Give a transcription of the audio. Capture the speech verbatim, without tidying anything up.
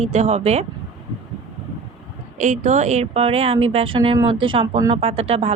নিতে হবে। এই তো এরপরে আমি বেসনের মধ্যে সম্পূর্ণ পাতাটা ভালো।